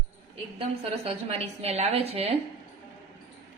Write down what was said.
એકદમ સરસ અજમાની સ્મેલ આવે છે.